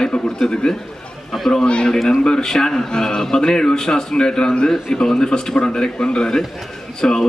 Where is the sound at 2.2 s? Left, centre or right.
Centre.